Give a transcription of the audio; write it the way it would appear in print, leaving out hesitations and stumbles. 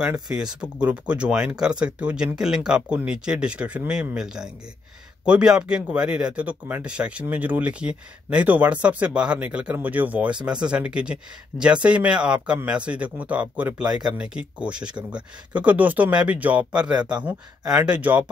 And Facebook group को join कर सकते हो, जिनके लिंक आपको नीचे डिस्क्रिप्शन में मिल जाएंगे। कोई भी आपकी इंक्वायरी रहती है तो कमेंट सेक्शन में जरूर लिखिए, नहीं तो व्हाट्सएप से बाहर निकलकर मुझे voice message send कीजिए। जैसे ही मैं आपका मैसेज देखूंगा तो आपको रिप्लाई करने की कोशिश करूंगा, क्योंकि दोस्तों मैं भी जॉब पर रहता हूं एंड जॉब।